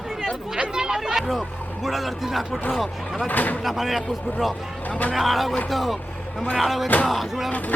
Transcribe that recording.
ಮೂಡೋದ್ರ ತಿನ್ನಾಕ್ಬಿಟ್ರು, ಎಲ್ಲ ತಿನ್ಬಿಟ್ಟು ನಮ್ಮ ಮನೆ ಹಾಕಿಸ್ಬಿಟ್ರು. ನಮ್ಮ ಮನೆ ಹಾಳಾಗೋಯ್ತು, ನಮ್ಮ ಮನೆ ಹಾಳಾಗೋಯ್ತು. ಹಸುಗಳ.